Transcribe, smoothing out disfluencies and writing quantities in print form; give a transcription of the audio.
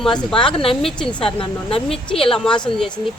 బాగా నమ్మించింది సార్, నన్ను నమ్మించి ఇలా మోసం చేసింది.